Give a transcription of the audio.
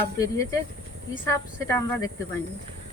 বেরিয়েছে, কী সাপ সেটা আমরা দেখতে পাইনি।